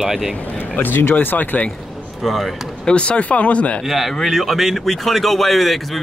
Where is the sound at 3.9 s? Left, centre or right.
Centre.